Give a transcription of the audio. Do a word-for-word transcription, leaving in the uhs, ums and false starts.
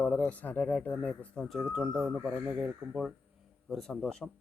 വളരെ സ്റ്റാൻഡേർഡായിട്ട് തന്നെ ഈ പുസ്തകം ചെയ്തിട്ടുണ്ട് എന്ന് പറയുന്നത് കേൾക്കുമ്പോൾ ഒരു സന്തോഷം.